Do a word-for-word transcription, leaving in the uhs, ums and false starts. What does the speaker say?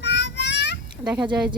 দেখা যায় যে।